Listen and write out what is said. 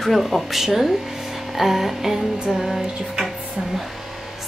Grill option, and you've got some.